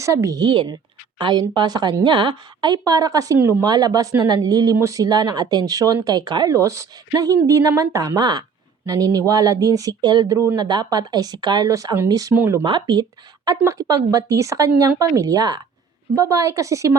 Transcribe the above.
Sabihin. Ayon pa sa kanya ay para kasing lumalabas na nanlilimos sila ng atensyon kay Carlos na hindi naman tama. Naniniwala din si Eldrew na dapat ay si Carlos ang mismong lumapit at makipagbati sa kanyang pamilya. Babae kasi si